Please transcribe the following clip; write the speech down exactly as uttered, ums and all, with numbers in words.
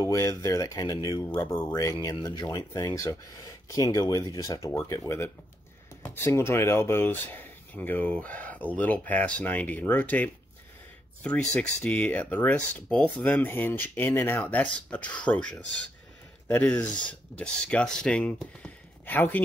With. They're that kind of new rubber ring in the joint thing, so can go with, you just have to work it with it. Single jointed elbows can go a little past ninety and rotate. three sixty at the wrist. Both of them hinge in and out. That's atrocious. That is disgusting. How can